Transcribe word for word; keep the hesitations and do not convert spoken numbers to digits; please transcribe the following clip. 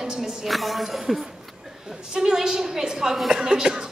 Intimacy and bonding. Stimulation creates cognitive connections.